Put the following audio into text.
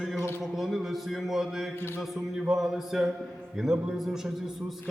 Його, поклонилися йому, а деякі засумнівалися. І, наблизившись, Ісус